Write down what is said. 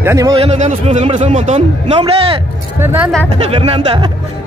Ya ni modo, ya nos subimos el nombre, son un montón. ¡Nombre! Fernanda. Fernanda.